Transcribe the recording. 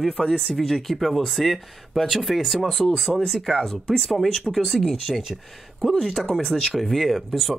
Vim fazer esse vídeo aqui para você, para te oferecer uma solução nesse caso. Principalmente porque é o seguinte, gente, quando a gente está começando a escrever,